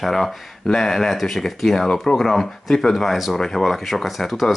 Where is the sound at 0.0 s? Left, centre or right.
Centre.